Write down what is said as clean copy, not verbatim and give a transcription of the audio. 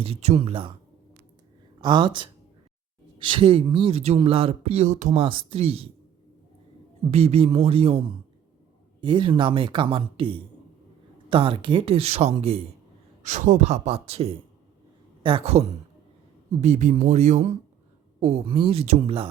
জুমলা। আজ সেই মীর জুমলার প্রিয়তমা স্ত্রী বিবি মরিয়ম এর নামে কামানটি তার গেটের সঙ্গে শোভা পাচ্ছে। এখন বিবি মরিয়ম ও মীর জুমলা।